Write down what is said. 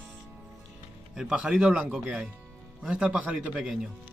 El pajarito blanco que hay. ¿Dónde está el pajarito pequeño?